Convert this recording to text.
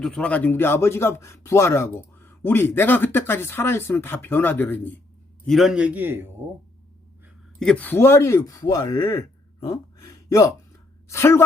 돌아가진 우리 아버지가 부활하고 우리 내가 그때까지 살아있으면 다 변화되리니, 이런 얘기예요. 이게 부활이에요, 부활. 어? 야, 살과